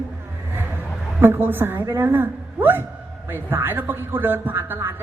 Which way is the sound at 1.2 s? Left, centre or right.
Right.